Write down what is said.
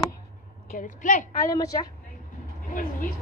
Okay, let's play. Ale macha.